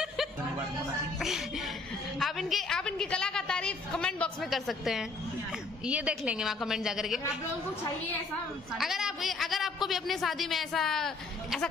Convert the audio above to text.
धन्यवाद मोना जी। आप इनकी कला का तारीफ कमेंट बॉक्स में कर सकते हैं, ये देख लेंगे वहाँ कमेंट जाकर के। आप लोगों को चाहिए ऐसा। अगर आपको भी अपने शादी में ऐसा ऐसा।